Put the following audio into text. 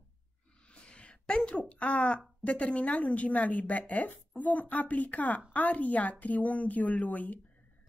Pentru a determina lungimea lui BF, vom aplica aria triunghiului.